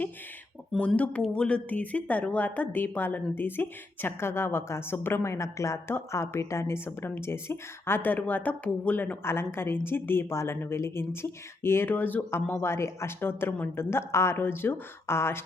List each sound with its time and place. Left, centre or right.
0.8 s a woman's voice: centre
9.2 s a woman's voice: left